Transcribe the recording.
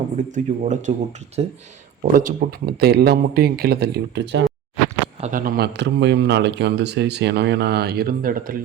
அப்படி தூக்கி உடச்சி போட்டுருச்சு. உடச்சி போட்டு மற்ற எல்லா முட்டையும் கீழே தள்ளி விட்டுருச்சு. அதை நம்ம திரும்பியும் நாளைக்கு வந்து சரி செய்யணும். ஏன்னா இருந்த இடத்துல.